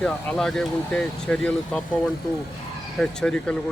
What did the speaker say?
అలాగే ఉంటే చర్యలు తప్పవంటూ హెచ్చరికలు.